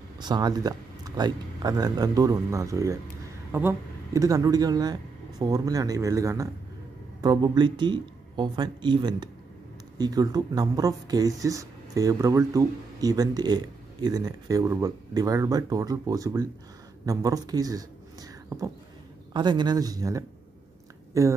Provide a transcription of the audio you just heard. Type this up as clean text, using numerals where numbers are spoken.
സാധ്യത, ലൈക്ക് അത് എന്തോരം ഒന്നാണ് ചോദിക്കുക. അപ്പം ഇത് കണ്ടുപിടിക്കാനുള്ള ഫോർമുലയാണ് ഈ മേളിൽ കാണുന്ന probability of an event equal to number of cases favourable to event A, ഇതിന് favourable, divided by total possible number of cases. അപ്പം അതെങ്ങനെയാണെന്ന് വെച്ച് കഴിഞ്ഞാൽ,